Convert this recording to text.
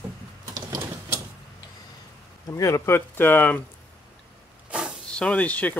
I'm going to put some of these chicken